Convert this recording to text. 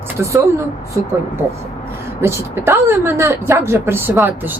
Стосовно суконь бохо. Значить, питали мене, як же пришивати.